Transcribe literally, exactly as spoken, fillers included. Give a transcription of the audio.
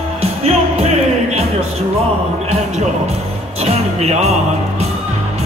You're big and you're strong and you're turning me on.